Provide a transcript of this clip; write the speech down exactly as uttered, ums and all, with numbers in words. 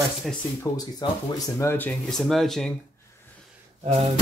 S C Paul's guitar. Oh, it's emerging, it's emerging. Um,